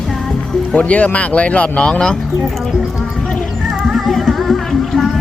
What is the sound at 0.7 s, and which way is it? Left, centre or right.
Speech, left.